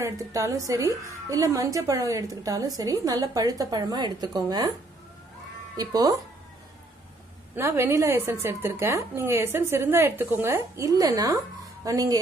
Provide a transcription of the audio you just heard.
எடுத்துக்கிட்டாலும் சரி, இல்ல மஞ்சள் பழம் எடுத்துக்கிட்டாலும் சரி, நல்ல பழுத்த பழமா எடுத்துக்கோங்க. இப்போ நான் வெனிலா எசன்ஸ் எடுத்திருக்கேன். நீங்க எசன்ஸ் இருந்தா எடுத்துக்கோங்க, இல்லைன்னா நீங்க